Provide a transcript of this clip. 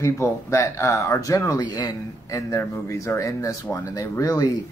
People that are generally in their movies are in this one, and they really